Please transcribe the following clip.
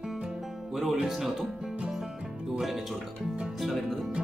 ഓരോ ഒലിവ്സിനകത്തും ഇതുപോലെ വെച്ച് കൊടുക്കുക. എക്സ്ട്രാ വരുന്നത്.